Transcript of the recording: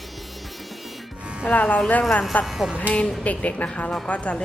เวลาเราเลือกร้านตัดผมให้เด็กๆนะคะ เราก็จะเลือก